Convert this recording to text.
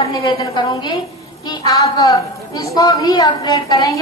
निवेदन करूंगी कि आप इसको भी अपग्रेड करेंगे।